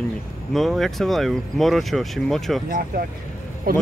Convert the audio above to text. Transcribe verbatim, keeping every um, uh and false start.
No, jak sa volajú? Morocho, či Močo? Nejak tak.